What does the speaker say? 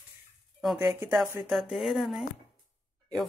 Pronto, e aqui tá a fritadeira, né? Eu